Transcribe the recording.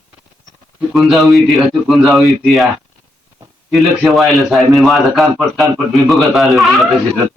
चुकून जाऊ येते का, चुकून जाऊ येते या, ते लक्ष व्हायला साहेब. मी माझं कानपट कानपट मी बघत आलोय, मला कशी करते.